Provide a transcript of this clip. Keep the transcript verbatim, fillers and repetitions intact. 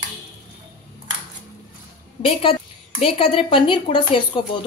ಬೇಕಾದ ಬೇಕಾದರೆ ಪನ್ನೀರ್ ಕೂಡ ಸೇರಿಸ್ಕೋಬೋದು.